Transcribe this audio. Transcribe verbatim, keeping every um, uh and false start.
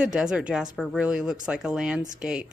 The desert jasper really looks like a landscape.